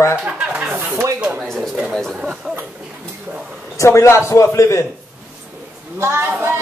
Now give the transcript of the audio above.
Right. Fuego. Amazing, it's been amazing. Tell me life's worth living.